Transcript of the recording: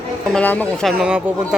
Malaman kung saan mga pupunta.